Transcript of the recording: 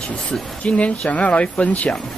启示。今天想要来分享。